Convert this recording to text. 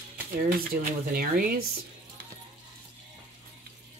Aries dealing with an Aries.